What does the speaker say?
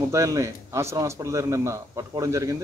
ముద్దాయిల్ని ఆశ్రమ హాస్పిటల్ దగ్గర నిన్న పట్టుకోవడం జరిగింది.